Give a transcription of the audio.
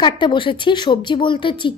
কাটতে বসেছি। সবজি বলতে।